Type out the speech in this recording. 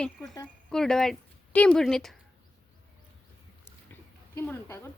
कुठं? कुर्डवाड टेंभुर्णीत. ती म्हणून काय?